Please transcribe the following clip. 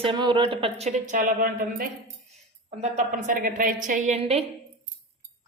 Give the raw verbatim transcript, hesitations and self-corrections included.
రోటి పచ్చడి చాలా బాగుంటుంది. అందరు తప్పనిసరిగా ట్రై చేయండి.